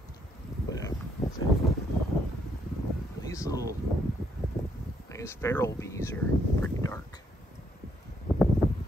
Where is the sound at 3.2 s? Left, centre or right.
Centre.